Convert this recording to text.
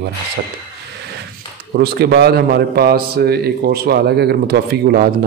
वरासत। और उसके बाद हमारे पास एक और सवाल है कि अगर मुतवफ़ी की औलाद ना।